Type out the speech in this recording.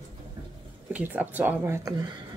Geht's abzuarbeiten.